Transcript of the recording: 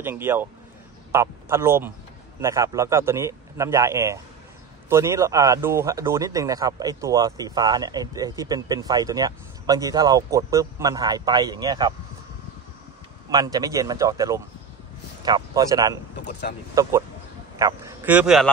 อย่างเดียว ปรับพัดลมนะครับ แล้วก็ตัวนี้น้ำยาแอร์ ตัวนี้เราดูนิดนึงนะครับไอตัวสีฟ้าเนี่ยไอที่เป็นไฟตัวเนี้ย บางทีถ้าเรากดปุ๊บมันหายไปอย่างเงี้ยครับ มันจะไม่เย็นมันจะออกแต่ลม ครับ เพราะฉะนั้น ต้องกดซ้ำอีก ต้องกด ครับ คือเผื่อเรา